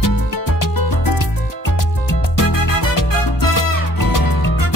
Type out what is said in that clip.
(no speech)